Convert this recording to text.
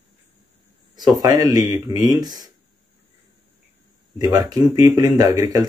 So finally it means the working people in the agriculture.